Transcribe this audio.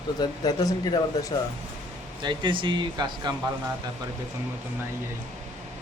তো যাইতেছেন কি আবার দেশে? যাইতেছি, কাজ কাম ভালো না, তারপরে বেতন বেতন নাই এই।